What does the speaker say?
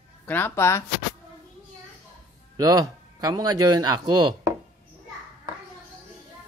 Kenapa? Loh, kamu nggak join aku?